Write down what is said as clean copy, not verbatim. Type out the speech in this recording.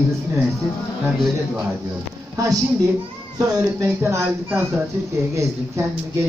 Hayırlısını versin. Ben böyle dua ediyorum. Ha şimdi sonra öğretmenlikten ayrıldıktan sonra Türkiye'ye gezdim. Kendimi